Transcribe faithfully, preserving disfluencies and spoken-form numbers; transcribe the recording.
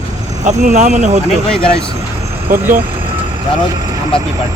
આપનું નામ અને હોદ્દો? અનિલભાઈ ગરાઈ. હોદ્દો? ઝાલોદ આમ આદમી પાર્ટી.